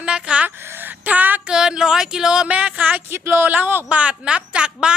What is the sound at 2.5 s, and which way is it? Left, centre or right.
Speech, right.